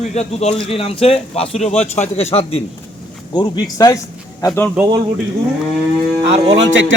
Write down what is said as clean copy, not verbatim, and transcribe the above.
Litre দুধ already নামছে। বাছুরের বয়স 6 থেকে 7 দিন। গরু বিগ সাইজ, একদম ডবল বডির গরু। আর ওলান চারটা।